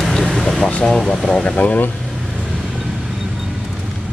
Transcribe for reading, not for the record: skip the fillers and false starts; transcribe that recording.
Kita pasang buat rongketnya nih.